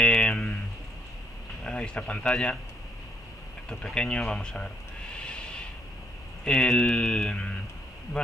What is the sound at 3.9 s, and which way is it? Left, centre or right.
Speech, centre.